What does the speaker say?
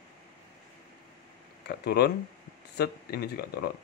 Agak turun, set, ini juga turun.